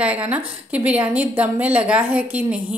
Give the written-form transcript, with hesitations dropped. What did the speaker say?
जाएगा ना कि बिरयानी दम में लगा है कि नहीं।